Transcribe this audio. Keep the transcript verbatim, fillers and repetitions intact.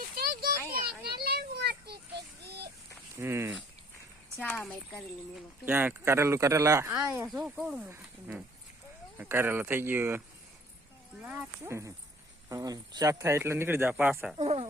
હમ. શાળામાં એક કરેલી મેલો. ક્યાં કરેલું? કરેલા. આ અહીંયા શું કોણ મોટું. હમ. કરેલા થઈ ગયું. ના છે. હમ. શાક થાય એટલે નીકળી જાય પાછા.